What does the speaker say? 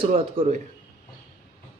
सुरुवात करूया.